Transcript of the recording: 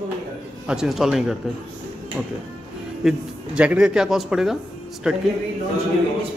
अच्छा, इंस्टॉल नहीं करते। ओके, ये जैकेट का क्या कॉस्ट पड़ेगा स्टड की?